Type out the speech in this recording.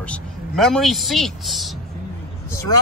Memory seats.